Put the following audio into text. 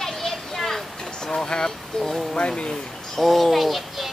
No have. ไม่มี โอ้